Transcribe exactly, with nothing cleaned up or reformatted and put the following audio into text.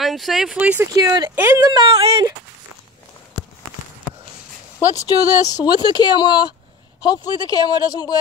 I'm safely secured in the mountain. Let's do this with the camera. Hopefully the camera doesn't break.